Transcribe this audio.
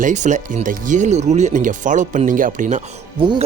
லைஃப்பில் இந்த 7 ரூலையும் நீங்கள் ஃபாலோ பண்ணீங்க அப்படின்னா உங்கள்